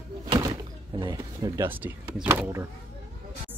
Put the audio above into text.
And they're dusty. These are older.